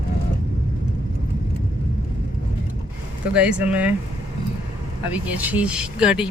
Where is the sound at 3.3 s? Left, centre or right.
Centre.